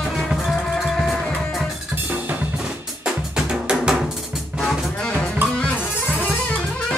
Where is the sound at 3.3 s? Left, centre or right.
Centre.